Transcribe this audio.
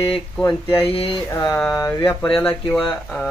कोणत्याही व्यापाऱ्याला किंवा